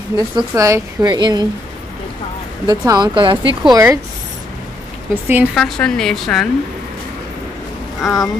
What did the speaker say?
This looks like we're in the town because I see courts. We've seen Fashion Nation.